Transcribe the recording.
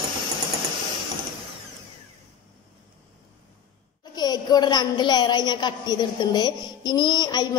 Cake ഇവിടെ രണ്ട് ലെയറായി ഞാൻ കട്ട് ചെയ്തെടുത്തിട്ടുണ്ട്. ഇനി.